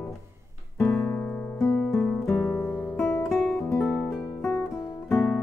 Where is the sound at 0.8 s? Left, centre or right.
Centre.